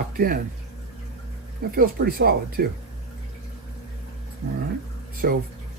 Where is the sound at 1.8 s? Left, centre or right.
Right.